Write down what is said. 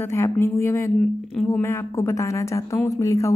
साथ हैपनिंग हुई है वो मैं आपको बताना चाहता हूँ। उसमें लिखा।